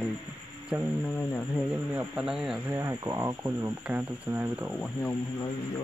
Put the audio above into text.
ចឹងហ្នឹងហើយអ្នកគ្នាយើងមានប៉ុណ្្នឹងឯងអ្នកគ្នាហើយក៏អរគុណសម្រាប់ការទស្សនាវីដេអូរបស់ខ្ញុំ។ ឥឡូវខ្ញុំយក។